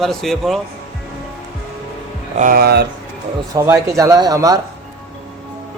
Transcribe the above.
শুয়ে পড়ো। আর সবাইকে জানাই আমার।